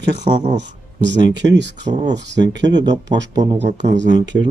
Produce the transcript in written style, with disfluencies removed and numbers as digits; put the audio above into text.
Է խաղաղ զենքեր, իսկ խաղաղ զենքերը դա պաշտպանողական զենքերն։